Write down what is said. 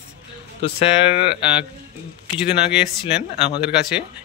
তো স্যার কিছুদিন আগে এসেছিলেন আমাদের কাছে।